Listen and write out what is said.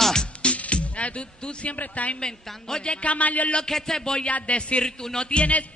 Tú siempre estás inventando. Oye, Camaleón, lo que te voy a decir, tú no tienes.